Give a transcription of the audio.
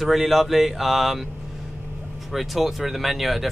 Really lovely. We talked through the menu at a